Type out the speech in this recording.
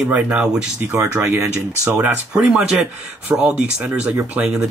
Right now, which is the Guardragon engine. So that's pretty much it for all the extenders that you're playing in the